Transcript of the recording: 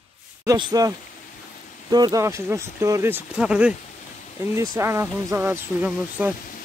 Dostlar, 4 ağac dostlar, 4-ü qurtardı. İndi isə ən axırıncı ağacı sürürəm dostlar.